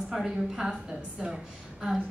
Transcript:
Part of your path, though. So.